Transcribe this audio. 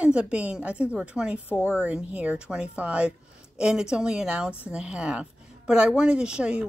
Ends up being, I think there were 24 in here, 25, and it's only an ounce and a half. But I wanted to show you.